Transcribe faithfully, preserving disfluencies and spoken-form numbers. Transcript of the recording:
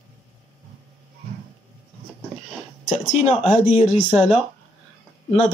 تأتينا هذه الرسالة. نضغط.